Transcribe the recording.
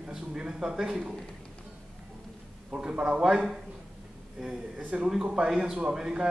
Es un bien estratégico, porque Paraguay es el único país en Sudamérica.